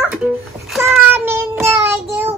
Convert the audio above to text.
さあみんな。